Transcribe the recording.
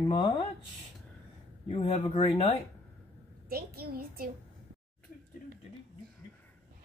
Much. You have a great night. Thank you, you too.